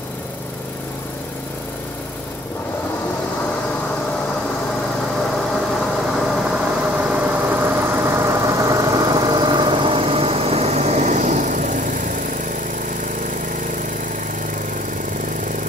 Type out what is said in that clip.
(no speech)